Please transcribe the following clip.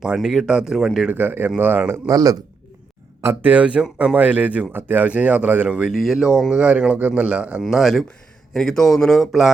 പണി കിട്ടാത്തൊരു വണ്ടി എടുക്കുക എന്നതാണ് നല്ലത്. അത്യാവശ്യം മൈലേജും അത്യാവശ്യം യാത്രാചലവും, വലിയ ലോങ് കാര്യങ്ങളൊക്കെ ഒന്നല്ല, എന്നാലും എനിക്ക് തോന്നുന്നു.